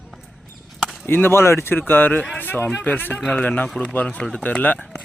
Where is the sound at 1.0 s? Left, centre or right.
Left.